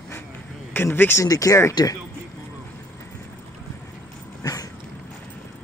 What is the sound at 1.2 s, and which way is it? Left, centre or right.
Speech, left.